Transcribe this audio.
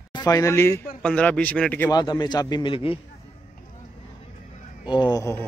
Finally 15-20 minute के बाद हमें चाबी मिल गई। ओहो।